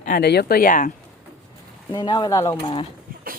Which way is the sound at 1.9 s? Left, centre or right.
Left.